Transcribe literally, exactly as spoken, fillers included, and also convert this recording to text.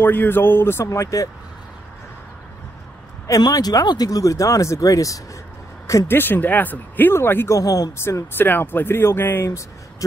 Years old or something like that. And mind you, I don't think Luca the Don is the greatest conditioned athlete. He looked like he go home, sit, sit down, play video games,